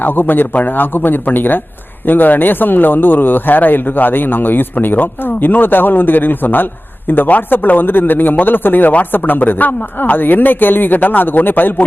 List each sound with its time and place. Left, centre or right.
0.0 s speech: left